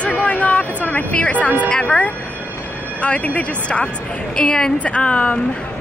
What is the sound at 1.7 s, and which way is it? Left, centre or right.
A woman's voice, centre.